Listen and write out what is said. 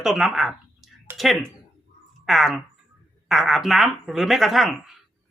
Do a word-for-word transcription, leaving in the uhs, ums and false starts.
ต้มน้ำอาบ เช่น อ่าง อ่างอาบน้ำหรือแม้กระทั่ง